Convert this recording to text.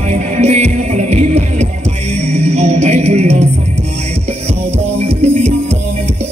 แม่ปลมีแฟนหล่อไปเอาไหมคนหล่อสบายเอาบองมาบอง